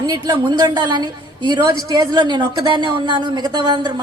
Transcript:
అన్నిట్లో ముందుండాలని. ఈ రోజు స్టేజ్లో నేను ఒక్కదాన్నే ఉన్నాను, మిగతా వాళ్ళందరూ.